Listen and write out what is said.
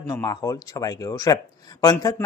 માહોલ છવાઈ ગયો છે. પંથકના.